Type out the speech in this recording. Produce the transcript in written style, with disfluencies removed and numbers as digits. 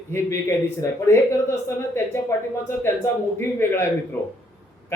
हे बेकायदेशीर आहे. पण हे करत असताना त्यांच्या पाठीमागचा त्यांचा मोटिव्ह वेगळा आहे मित्र.